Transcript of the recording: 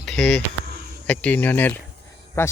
একটি ইউনিয়নের প্রায়।